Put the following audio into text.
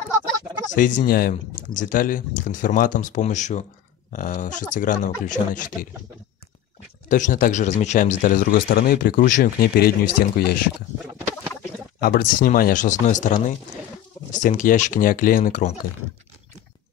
Соединяем детали конфирматом с помощью шестигранного ключа на 4. Точно так же размечаем детали с другой стороны и прикручиваем к ней переднюю стенку ящика. Обратите внимание, что с одной стороны стенки ящика не оклеены кромкой.